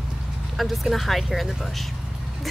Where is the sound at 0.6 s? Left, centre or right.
Centre.